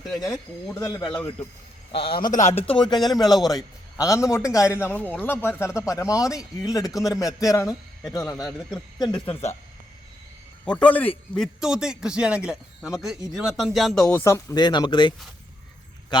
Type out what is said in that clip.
കഴിഞ്ഞാൽ കൂടുതൽ വിളവ് കിട്ടും. മാത്രമല്ല അടുത്ത് പോയി കഴിഞ്ഞാലും വിളവ് കുറയും. അകന്ന് പോയിട്ടും കാര്യമില്ല. നമ്മൾ ഉള്ള സ്ഥലത്തെ പരമാവധി ഈൽഡെടുക്കുന്ന ഒരു മെത്തേഡാണ് ഏറ്റവും നല്ലത്. ഇത് കൃത്യം ഡിസ്റ്റൻസാണ്. പൊട്ടുവെള്ളരി വിത്ത് കുത്തി കൃഷി ചെയ്യണമെങ്കിൽ നമുക്ക് 25-ാം ദിവസം നമുക്കിതേ.